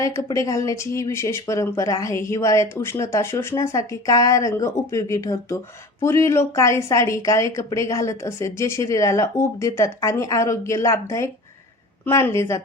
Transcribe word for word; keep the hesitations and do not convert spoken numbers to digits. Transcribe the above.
कपडे घालण्याची ही विशेष परंपरा आहे. हिवाळ्यात उष्णता शोषण्यासाठी काळा रंग उपयोगी ठरतो. पूर्वी लोक काळी साडी, काळे कपडे घालत असत, जे शरीराला ऊब देतात आणि आरोग्य लाभदायक मानले जातात.